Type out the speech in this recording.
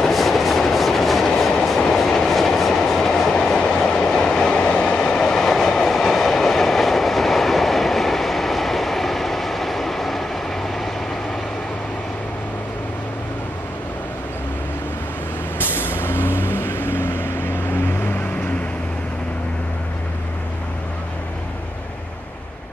(no speech)